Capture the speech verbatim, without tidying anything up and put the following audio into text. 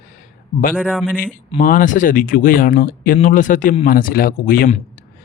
ബലരാമനെ മാനസ ചതിക്കുകയാണ് എന്നുള്ള സത്യം മനസ്സിലാക്കുകയും.